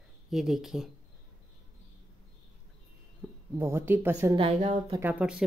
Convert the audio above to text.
ये देखिए, बहुत ही पसंद आएगा और फटाफट से।